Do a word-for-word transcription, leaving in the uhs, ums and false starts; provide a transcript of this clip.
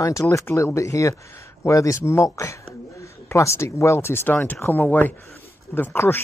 Starting to lift a little bit here where this mock plastic welt is starting to come away. They've crushed.